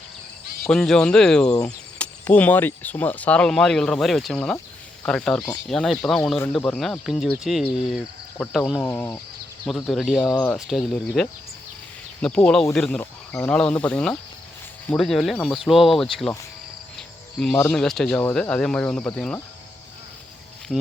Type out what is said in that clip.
கொஞ்சம் வந்து பூ மாதிரி சும்மா சாரல் மாதிரி விழுற மாதிரி வச்சோம்னா தான் கரெக்டாக இருக்கும். ஏன்னா இப்போ தான் 1 2 பாருங்கள் பிஞ்சு வச்சு கொட்டை இன்னும் முத்தத்துக்கு ரெடியாக ஸ்டேஜில் இருக்குது. இந்த பூவெல்லாம் உதிர்ந்துடும். அதனால் வந்து பார்த்திங்கன்னா முடிஞ்ச வரையிலும் நம்ம ஸ்லோவாக வச்சுக்கலாம், மருந்து வேஸ்டேஜ் ஆகாது. அதே மாதிரி வந்து பார்த்திங்கன்னா.